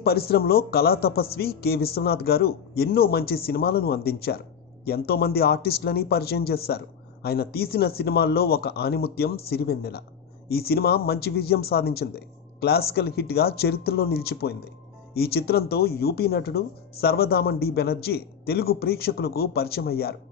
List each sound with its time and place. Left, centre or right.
0.0 s speech: left